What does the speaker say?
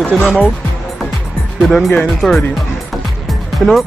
Taking them out, you done getting it already. You know,